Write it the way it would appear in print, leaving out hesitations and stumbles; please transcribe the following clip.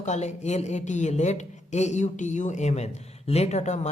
কালে LATE late, AUTUMN late autumn।